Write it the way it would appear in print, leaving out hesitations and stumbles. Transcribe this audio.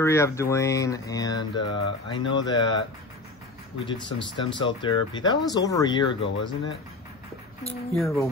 We have Duwane, and I know that we did some stem cell therapy. That was over a year ago, wasn't it? A year ago.